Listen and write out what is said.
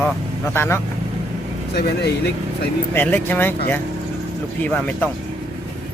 อ๋อเราตาเนาะ ใส่แหวนไอ้เล็กใส่นี่ แหวนเล็กใช่ไหมเดี๋ยวลูกพี่ว่าไม่ต้อง